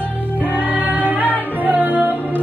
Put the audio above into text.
Can go.